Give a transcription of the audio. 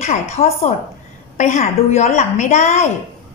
ถ่ายทอดสด ไปหาดูย้อนหลังไม่ได้